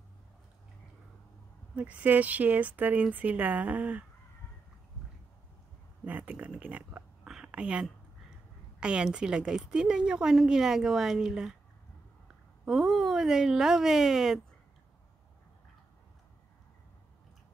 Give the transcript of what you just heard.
Nagsesiesta rin sila. Natin kung anong ginagawa. Ayan. Ayan sila, guys. Tingnan nyo kung anong ginagawa nila. Oh, they love it.